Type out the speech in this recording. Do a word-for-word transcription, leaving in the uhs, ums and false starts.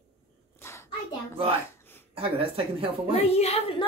I doubt it. Right. Hang on, that's taken the health away. No, you haven't. No.